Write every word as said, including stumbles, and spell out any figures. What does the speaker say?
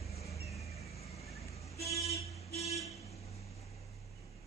(no speech)